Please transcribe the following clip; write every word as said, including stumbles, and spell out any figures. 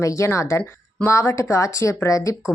மெய்யநாதன், மாவட்ட ஆட்சியர் பிரதீப்.